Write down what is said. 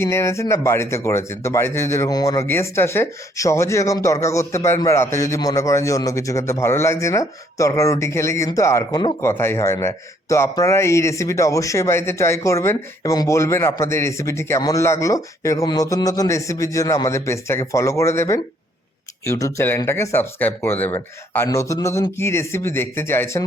কিনে এনেছেন না বাড়িতে করেছেন। তো বাড়িতে যদি এরকম কোনো গেস্ট আসে, সহজে এরকম তড়কা করতে পারেন, বা রাতে যদি মনে করেন যে অন্য কিছু খেতে ভালো লাগছে না, তড়কা রুটি খেলে কিন্তু আর কোনো কথাই হয় না। তো আপনারা এই রেসিপিটা অবশ্যই বাড়িতে ট্রাই করবেন এবং বলবেন আপনাদের রেসিপিটি কেমন লাগলো। এরকম নতুন নতুন রেসিপির জন্য আমাদের পেজটাকে ফলো করে দেবেন, ইউটিউব চ্যানেলটাকে সাবস্ক্রাইব করে দেবেন। আর নতুন নতুন কী রেসিপি দেখতে চাইছেন।